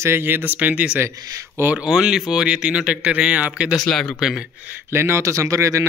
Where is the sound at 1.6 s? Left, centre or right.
Right.